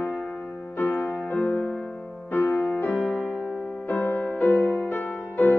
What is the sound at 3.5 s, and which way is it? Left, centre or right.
Music, centre.